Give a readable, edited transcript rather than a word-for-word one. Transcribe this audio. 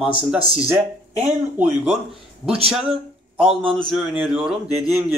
Performansında size en uygun bıçağı almanızı öneriyorum. Dediğim gibi.